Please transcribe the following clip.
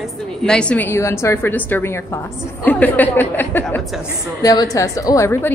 Nice to meet you. Nice to meet you, and sorry for disturbing your class. Oh, it's no problem. I have a test. So. They have a test. Oh, everybody.